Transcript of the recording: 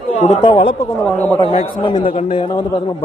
கொடுத்தா வளர்ப்புக்கு வந்து வாங்க மாட்டாங்க மேக்ஸிமம் இந்த கன்று. ஏன்னா வந்து பார்த்தீங்கன்னா.